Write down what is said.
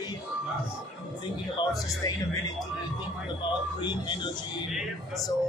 Thinking about sustainability, thinking about green energy. So.